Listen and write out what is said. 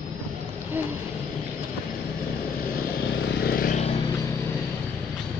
(no speech)